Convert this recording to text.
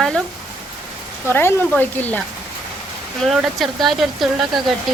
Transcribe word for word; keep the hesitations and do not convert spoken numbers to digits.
എന്നാലും കുറേയൊന്നും പോയിക്കില്ല. നമ്മളിവിടെ ചെറുതായിട്ടൊരു തുണ്ടൊക്കെ കെട്ടി.